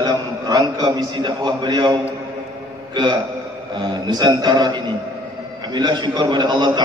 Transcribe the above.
Dalam rangka misi dakwah beliau ke Nusantara ini. Alhamdulillah, syukur kepada Allah.